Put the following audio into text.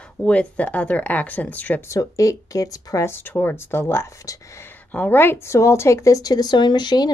with the other accent strip, so it gets pressed towards the left. All right, so I'll take this to the sewing machine.